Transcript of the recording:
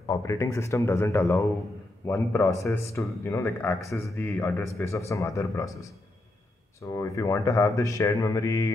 Operating system doesn't allow one process to, like access the address space of some other process. So if you want to have this shared memory